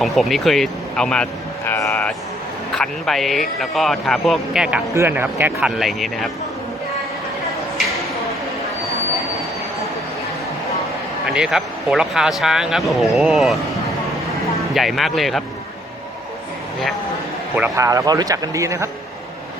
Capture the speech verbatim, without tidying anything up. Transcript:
ของผมนี่เคยเอามาอ่า คั้นไปแล้วก็ทาพวกแก้กากเกลื้อนนะครับ แก้คันอะไรอย่างเงี้ยนะครับ อันนี้ครับโหระพาช้างครับโอ้โห ใหญ่มากเลยครับ เนี่ยโหระพาเราก็รู้จักกันดีนะครับ